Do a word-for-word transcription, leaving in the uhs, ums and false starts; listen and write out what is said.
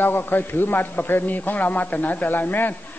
เราก็เคยถือมาประเพณีของเรามาแต่ไหนแต่ไรแม้